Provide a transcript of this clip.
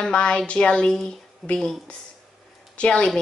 My jelly beans.